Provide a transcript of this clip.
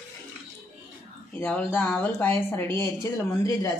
இது அவ்வளோதான், அவல் பாயசம் ரெடி ஆயிடுச்சு. இதில் முந்திரி திராட்சை.